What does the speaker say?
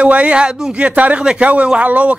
Waayaha adduunka iyo taariikhda kaa weyn waxaa loo.